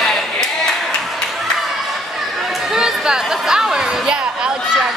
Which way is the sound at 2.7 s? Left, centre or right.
Centre.